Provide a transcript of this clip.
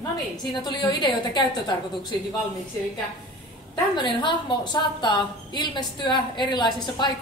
No niin, siinä tuli jo ideoita käyttötarkoituksiinkin valmiiksi. Eli tämmöinen hahmo saattaa ilmestyä erilaisissa paikoissa.